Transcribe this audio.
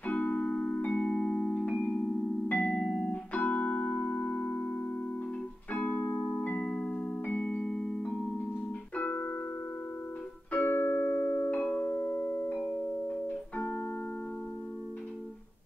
(no speech)